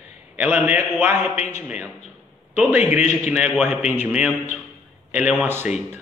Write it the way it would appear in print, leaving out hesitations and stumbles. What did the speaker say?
Ela nega o arrependimento. Toda igreja que nega o arrependimento, ela é uma seita.